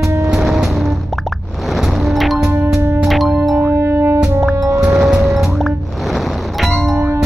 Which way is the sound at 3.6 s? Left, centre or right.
Right.